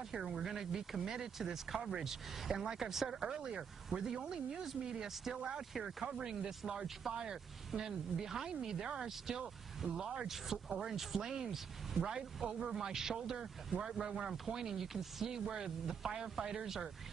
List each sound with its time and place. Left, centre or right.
0.1 s speech: centre
6.0 s speech: centre